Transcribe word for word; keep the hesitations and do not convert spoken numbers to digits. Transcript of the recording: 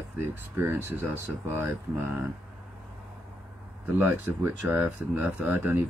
The experiences I survived, man. The likes of which I have to, have to I don't even.